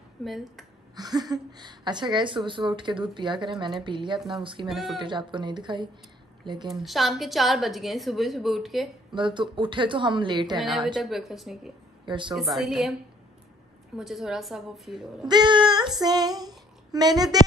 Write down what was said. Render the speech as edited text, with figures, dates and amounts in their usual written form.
Milk. अच्छा guys, सुबह सुबह उठ के दूध पिया करें। मैंने पी लिया अपना, उसकी मैंने फुटेज आपको नहीं दिखाई, लेकिन शाम के 4 बज गए सुबह सुबह उठ के। मतलब तो उठे तो हम लेट है। मैंने अभी तक ब्रेकफास्ट नहीं किया, You're so bad. इसीलिए मुझे थोड़ा सा वो फील हो रहा है। दिल से मैंने।